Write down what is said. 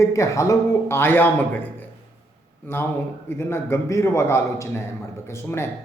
ಇದಕ್ಕೆ ಹಲವು ಆಯಾಮಗಳಿವೆ. ನಾವು ಇದನ್ನು ಗಂಭೀರವಾಗಿ ಆಲೋಚನೆ ಮಾಡಬೇಕು. ಸುಮ್ಮನೆ.